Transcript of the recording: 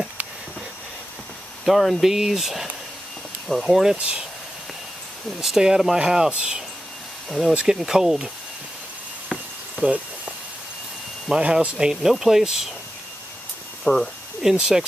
Darn bees or hornets. Stay out of my house. I know it's getting cold, but my house ain't no place for insects.